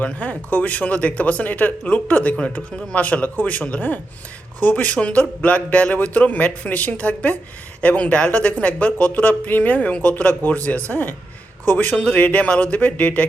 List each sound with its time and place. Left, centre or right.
0.0 s speech: centre